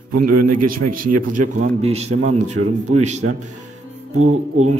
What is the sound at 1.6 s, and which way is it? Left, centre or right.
A man's voice, right.